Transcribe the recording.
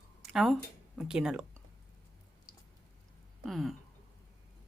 เอ้ามากินนะลูก